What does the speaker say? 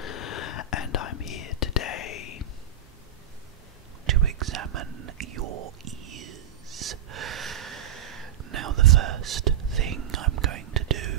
And I'm here today to examine your ears. Now, the first thing I'm going to do